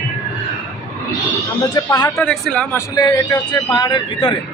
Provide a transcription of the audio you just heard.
আমরা যে পাহাড়টা দেখছিলাম আসলে এটা হচ্ছে পাহাড়ের ভিতরে।